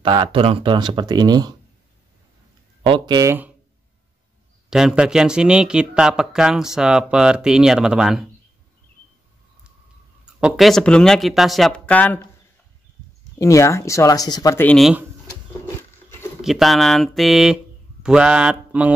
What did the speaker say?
Kita dorong-dorong seperti ini. Oke. Dan bagian sini kita pegang seperti ini ya teman-teman. Oke, sebelumnya kita siapkan ini ya, isolasi seperti ini. Kita nanti buat